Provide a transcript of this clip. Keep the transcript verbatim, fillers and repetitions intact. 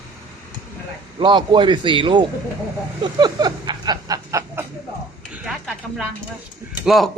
ล่อกล้วยไปสี่ลูก ยาตัดกำลังเว้ย ล่อ